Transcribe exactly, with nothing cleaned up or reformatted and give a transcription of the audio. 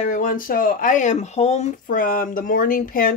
Everyone, so I am home from the morning pantry.